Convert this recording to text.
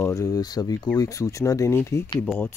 और सभी को एक सूचना देनी थी कि बहुत।